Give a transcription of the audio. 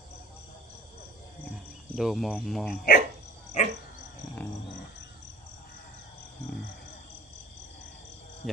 ดูมองมอง